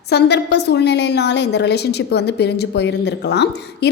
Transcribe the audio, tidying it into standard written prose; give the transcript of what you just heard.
சந்தர்ப்ப சூழ்நிலையினால இந்த ரிலேஷன்ஷிப் வந்து பிரிஞ்சு போயிருந்திருக்கலாம்.